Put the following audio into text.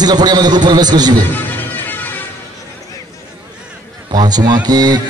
ପଡ଼ିଆ ମଧ୍ୟକୁ ପ୍ରବେଶ କରିଯିବେ। ପାଞ୍ଚମା କିକ୍।